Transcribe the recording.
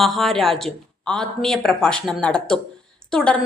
മഹാരാജും ആത്മീയ പ്രഭാഷണം നടത്തും. തുടർന്ന്.